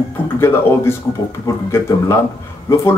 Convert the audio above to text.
Put together all this group of people to get them land. We are following.